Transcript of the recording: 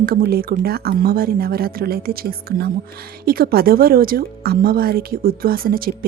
లేకుండా అమ్మవారి నవరాత్రులు అయితే చేసుకున్నాము. ఇక 10వ రోజు అమ్మవారికి ఉద్వాసన చెప్పే.